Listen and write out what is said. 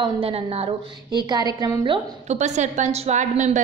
ఉందని అన్నారు. ఈ కార్యక్రమంలో ఉప సర్పంచ్, వార్డు మెంబర్.